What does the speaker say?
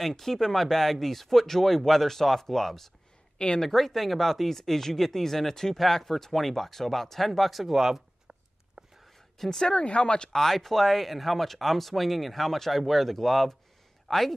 And keep in my bag these FootJoy WeatherSof gloves. And the great thing about these is you get these in a 2-pack for 20 bucks, so about 10 bucks a glove. Considering how much I play and how much I'm swinging and how much I wear the glove, I